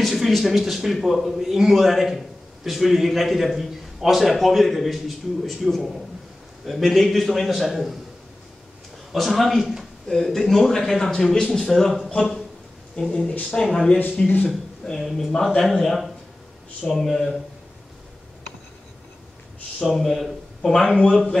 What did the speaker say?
Selvfølgelig islamister selvfølgelig på ingen måde anerkende. Det er selvfølgelig ikke rigtigt, at vi også er påvirket af vestlige styreformer. Men det er ikke desto mindre sandheden. Og så har vi, nogen har kaldt ham terrorismens fader, Qutb, en ekstrem rabiat skikkelse, med meget dannet herre, som på mange måder.